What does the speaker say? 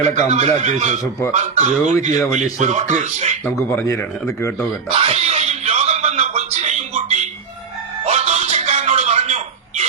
അമ്പലാക്കിയ ശേഷം ഇപ്പൊ രോഗി ചെയ്ത വലിയ ശിർക്ക് നമുക്ക് പറഞ്ഞു തരാണ്. അത് കേട്ടോ കേട്ടോ. ഭാര്യയെയും രോഗം വന്ന കൊച്ചിനെയും കൂട്ടി ഓട്ടോറിക്ഷക്കാരനോട് പറഞ്ഞു.